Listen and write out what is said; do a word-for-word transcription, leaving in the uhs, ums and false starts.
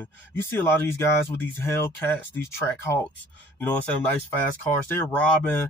You see a lot of these guys with these Hellcats, these Trackhawks, you know what I'm saying, nice fast cars. They're robbing.